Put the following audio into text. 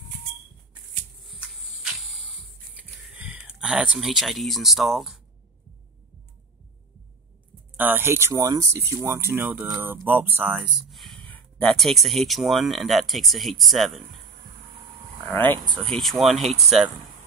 I had some HIDs installed. H1s, if you want to know the bulb size. That takes a H1 and that takes a H7. Alright, so H1, H7.